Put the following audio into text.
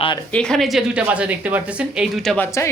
আর এখানে যে দুইটা বাচ্চা দেখতে পারতেছেন, এই দুইটা বাচ্চা।